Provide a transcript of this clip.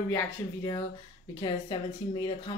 Reaction video because 17 made a